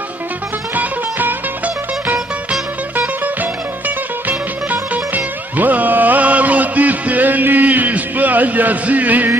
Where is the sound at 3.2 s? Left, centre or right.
Right.